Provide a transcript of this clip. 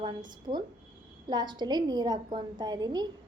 1 spoon. ಲಾಸ್ಟಲ್ಲಿ ನೀರು ಹಾಕ್ಕೊತಾ ಇದ್ದೀನಿ.